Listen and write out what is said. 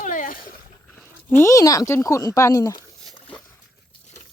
นี่น้ำจนขุ่นปานนี่นะ